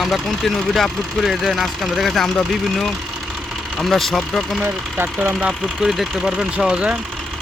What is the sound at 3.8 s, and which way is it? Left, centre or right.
Speech, centre.